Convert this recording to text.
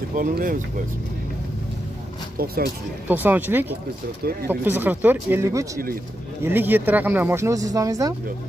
Telefon nomerimizni qo'yasiz. 93lik. 93lik. 944. 944 53 57. 57 raqamlar. Mashina o'zingiz nomingizdan? Yo'q.